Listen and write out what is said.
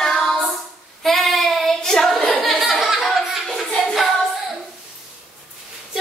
Hey, Shoulder, knees and toes, knees and toes.